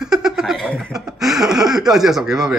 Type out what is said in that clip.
一開始有十幾蚊俾。